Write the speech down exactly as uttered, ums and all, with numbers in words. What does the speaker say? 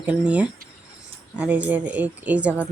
নিয়ে। আর এই যে এই এই জায়গা।